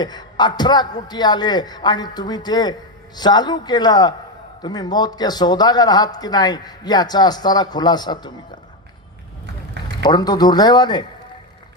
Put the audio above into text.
18 कोटी आले आणि तुम्ही ते चालू केलं. तुम्ही मौत के सौदागर आहात की नाही याचा असताना खुलासा तुम्ही करा. परंतु दुर्दैवाने.